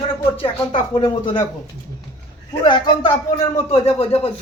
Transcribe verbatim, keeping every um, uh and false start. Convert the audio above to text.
করছে একান্ত আপনের মতো, দেখো পুরো একান্ত আপনের মতো, দেখো দেখো।